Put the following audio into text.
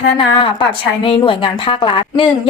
ฒนาปรับใช้ในหน่วยงานภาครัฐ 1.